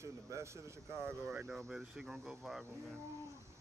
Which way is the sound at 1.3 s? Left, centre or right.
Centre.